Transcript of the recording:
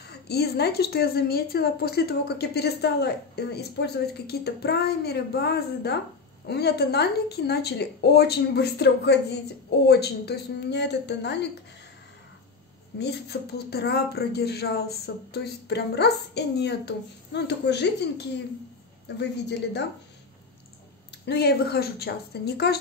И знаете, что я заметила? После того, как я перестала использовать какие-то праймеры, базы, да, у меня тональники начали очень быстро уходить, очень. То есть у меня этот тональник месяца полтора продержался, то есть прям раз и нету. Ну, он такой жиденький, вы видели, да? Но я и выхожу часто, не каждый.